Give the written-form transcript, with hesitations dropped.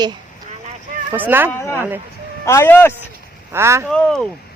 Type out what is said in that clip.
Tapos na? Ayos! Ha? Oh!